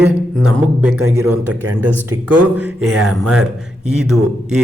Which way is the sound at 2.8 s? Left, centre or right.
Right.